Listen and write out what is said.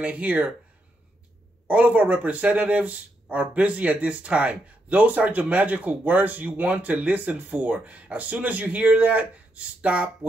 Going to hear, all of our representatives are busy at this time. Those are the magical words you want to listen for. As soon as you hear that, stop.